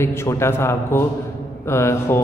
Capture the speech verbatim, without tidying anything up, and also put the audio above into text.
एक छोटा सा आपको हो।